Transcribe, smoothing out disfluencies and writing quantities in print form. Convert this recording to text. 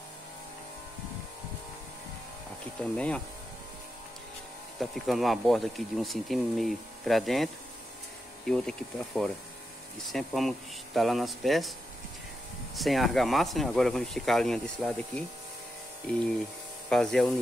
Aqui também, ó. Tá ficando uma borda aqui de 1,5 centímetro para dentro e outra aqui para fora. E sempre vamos estar lá nas peças, sem argamassa, né? Agora vamos esticar a linha desse lado aqui e fazer a união.